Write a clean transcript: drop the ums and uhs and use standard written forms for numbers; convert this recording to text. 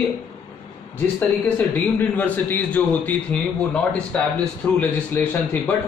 जिस तरीके से डीम्ड यूनिवर्सिटीज जो होती थी वो not establish through legislation थी, बट।